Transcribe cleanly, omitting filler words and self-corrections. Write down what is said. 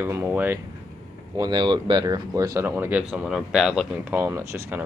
Give them away when they look better, of course. I don't want to give someone a bad looking palm that's just kind of